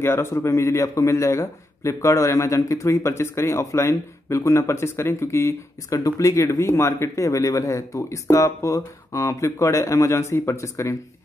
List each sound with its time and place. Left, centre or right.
0.0 s a man's voice: left